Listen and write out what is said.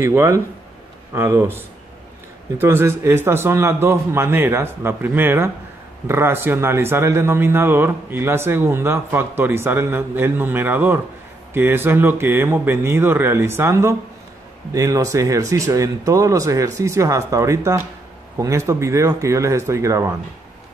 Igual a 2. Entonces, estas son las dos maneras. La primera, racionalizar el denominador, y la segunda, factorizar el numerador, que eso es lo que hemos venido realizando en los ejercicios, en todos los ejercicios hasta ahorita con estos videos que yo les estoy grabando.